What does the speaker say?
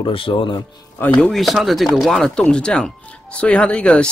的时候呢，由于它的这个挖的洞是这样，所以它的一个。